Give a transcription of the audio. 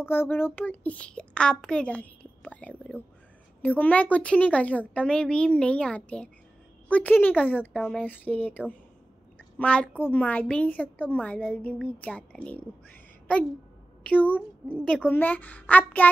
करो पर इसी आपके जैसे ऊपर करो। देखो मैं कुछ नहीं कर सकता, मेरे बीम नहीं आते हैं, कुछ नहीं कर सकता हूँ मैं उसके लिए। तो मार को मार भी नहीं सकता, मार भी जाता नहीं हूँ। पर क्यों देखो मैं आप क्या।